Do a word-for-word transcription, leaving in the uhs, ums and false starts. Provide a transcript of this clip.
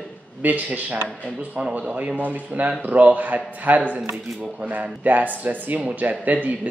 بچشن. امروز خانواده های ما می‌تونن راحت تر زندگی بکنن، دسترسی مجددی به.